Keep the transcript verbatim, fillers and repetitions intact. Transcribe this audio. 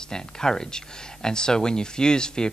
Courage. And so when you fuse fear